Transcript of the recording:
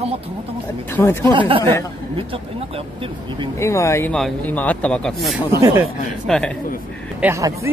たまたまですね。たまたまですね。めっちゃ、なんかやってるんですか、イベント。今あったばっかです。はい。そうです。え、初